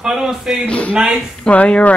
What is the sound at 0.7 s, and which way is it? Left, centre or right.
Speech, left.